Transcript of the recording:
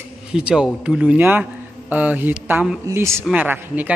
Hijau, dulunya hitam list merah. Ini kan.